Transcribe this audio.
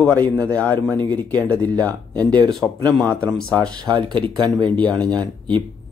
പറയുന്നത് ആരും അനുകരിക്കേണ്ടതില്ല. എന്റെ ഒരു സ്വപ്നം മാത്രം സാക്ഷാത്കരിക്കാൻ വേണ്ടിയാണ് ഞാൻ ഈ